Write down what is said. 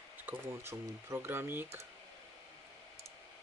Tylko włączę mój programik.